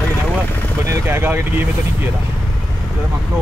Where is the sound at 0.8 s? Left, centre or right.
Right.